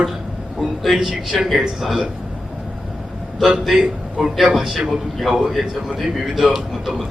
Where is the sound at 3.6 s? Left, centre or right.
Centre.